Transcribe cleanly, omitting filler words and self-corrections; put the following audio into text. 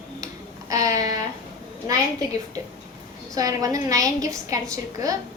Ninth gift. So எனக்கு வந்து 9 gifts கிடச்சிருக்கு.